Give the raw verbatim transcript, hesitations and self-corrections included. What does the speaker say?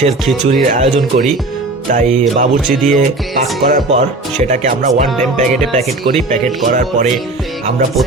খিচুড়ির আয়োজন করি। তাই বাবুর্চি দিয়ে পাক করার পর সেটাকে আমরা ওয়ান টাইম প্যাকেটে প্যাকেট করি। প্যাকেট করার পরে আমরা।